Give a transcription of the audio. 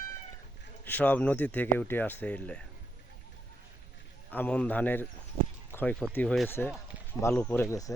সব নদী থেকে উঠে আসছে। এলে আমন ধানের ক্ষয়ক্ষতি হয়েছে, বালু পড়ে গেছে।